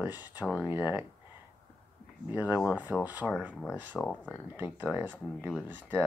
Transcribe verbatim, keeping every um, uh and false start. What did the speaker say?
Telling me that because I want to feel sorry for myself and think that I have something to do with his death.